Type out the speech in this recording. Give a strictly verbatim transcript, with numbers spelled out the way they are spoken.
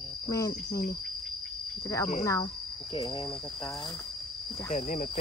แม่นนี่นี่จะได้เอาหมกนาว แก่แห้งมันก็ตาย จ้ะ แต่นี่มัน